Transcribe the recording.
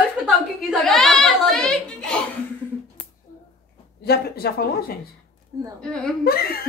Escutar o que que Isabel tá falando. Já falou, gente? Não.